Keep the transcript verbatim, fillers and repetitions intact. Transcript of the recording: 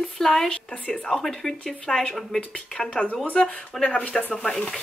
Fleisch. Das hier ist auch mit Hühnchenfleisch und mit pikanter Soße. Und dann habe ich das nochmal in